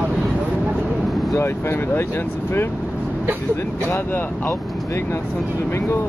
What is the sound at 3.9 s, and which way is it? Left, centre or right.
Speech, left.